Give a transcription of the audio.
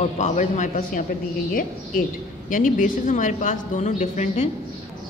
और पावर्स हमारे पास यहाँ पर दी गई है 8, यानी बेसिस हमारे पास दोनों डिफरेंट हैं।